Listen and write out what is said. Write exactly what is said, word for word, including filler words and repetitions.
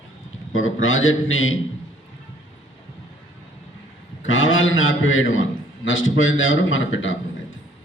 ఒక ప్రాజెక్ట్ని కావాలని ఆపివేయడం వల్ల నష్టపోయింది ఎవరు? మన పిఠాపురం రైతు.